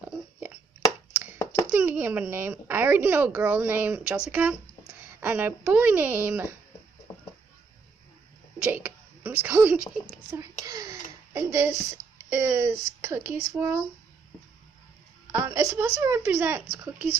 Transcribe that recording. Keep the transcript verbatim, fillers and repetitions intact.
Yeah. I'm still thinking of a name. I already know a girl named Jessica and a boy named Jake. I'm just calling Jake, sorry. And this is Cookie Swirl. Um, it's supposed to represent Cookie.